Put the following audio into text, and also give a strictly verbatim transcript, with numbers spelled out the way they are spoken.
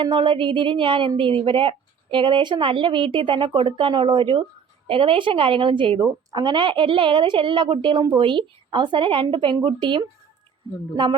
എന്നുള്ള രീതിയിൽ ഞാൻ എന്ത് ചെയ്തു, ഇവരെ ഏകദേശം നല്ല വീട്ടിൽ തന്നെ കൊടുക്കാനുള്ള ഒരു ഏകദേശം കാര്യങ്ങളും ചെയ്തു. അങ്ങനെ എല്ലാ ഏകദേശം എല്ലാ കുട്ടികളും പോയി. അവസാനം രണ്ട് പെൺകുട്ടിയും നമ്മൾ.